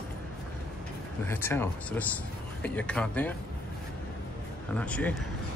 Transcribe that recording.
The hotel. So just hit your card there, and that's you.